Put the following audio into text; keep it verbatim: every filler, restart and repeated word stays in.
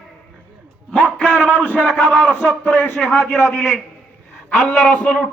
মক্কার মানুষেরা কাবার চত্বরে এসে হাজিরা দিলেন। আল্লাহ রাসূল।